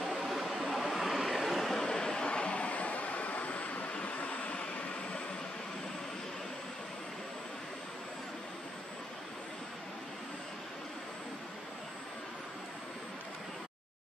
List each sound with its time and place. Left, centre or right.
0.0 s vehicle: centre
1.9 s vehicle: centre; by 4.6 s left